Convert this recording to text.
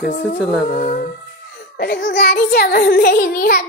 कैसे चला रहा है? मेरे को गाड़ी चलाना ही नहीं आता।